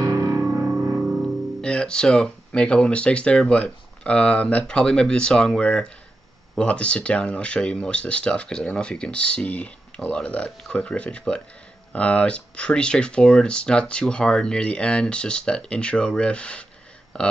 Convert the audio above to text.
Yeah, so made a couple of mistakes there, but that probably might be the song where we'll have to sit down and I'll show you most of the stuff, because I don't know if you can see a lot of that quick riffage, but it's pretty straightforward. It's not too hard near the end. It's just that intro riff.